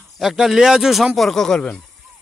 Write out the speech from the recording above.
একটা লিয়াজু সম্পর্ক করবেন।